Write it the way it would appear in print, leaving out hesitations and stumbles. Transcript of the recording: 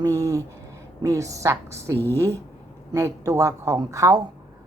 มีศักดิ์ศรี ในตัวของเขา